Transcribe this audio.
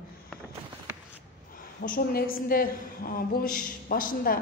Ошонун негизинде бул иш башында.